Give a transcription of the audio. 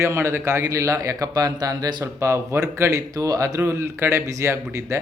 ಮಾಡೋದಕ್ಕಾಗಿರಲಿಲ್ಲ. ಯಾಕಪ್ಪ ಅಂತ ಅಂದರೆ ಸ್ವಲ್ಪ ವರ್ಕ್ಗಳಿತ್ತು, ಅದ್ರ ಕಡೆ ಬ್ಯುಸಿ ಆಗಿಬಿಟ್ಟಿದ್ದೆ.